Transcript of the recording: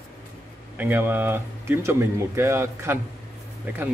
Anh em kiếm cho mình một cái khăn, cái khăn.